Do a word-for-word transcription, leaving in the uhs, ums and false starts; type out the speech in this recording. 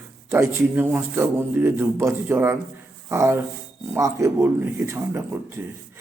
তাই ছিন্নমস্তা মন্দিরে ধূপবাতি চড়ান আর মাকে বলুন একে ঠান্ডা করতে।